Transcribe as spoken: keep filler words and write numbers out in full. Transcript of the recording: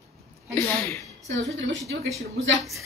حلو قوي. السندوتشات اللي مشيت دي ما كانتش المزازه.